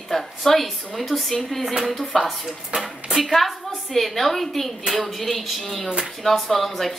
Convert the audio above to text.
Só isso, muito simples e muito fácil. Se caso você não entendeu direitinho o que nós falamos aqui,